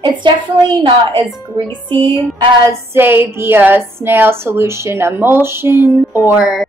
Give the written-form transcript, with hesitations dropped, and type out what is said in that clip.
It's definitely not as greasy as, say, the Snail Solution Emulsion or